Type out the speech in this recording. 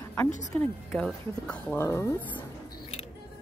I'm just gonna go through the clothes.